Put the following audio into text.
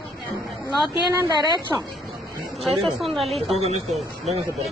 No tienen derecho. Eso es un delito. Esto, vénganse por